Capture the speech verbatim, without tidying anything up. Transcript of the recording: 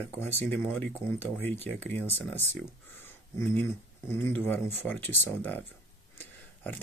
Corre sem demora e conta ao rei que a criança nasceu. Um menino, um lindo varão forte e saudável.